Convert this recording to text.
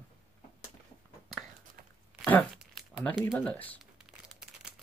I'm not going to use my notice.